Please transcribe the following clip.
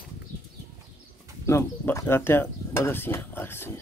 Não, até, bota assim, ó, assim.